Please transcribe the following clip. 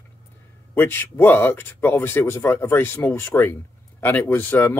which worked, but obviously it was a very small screen, and it was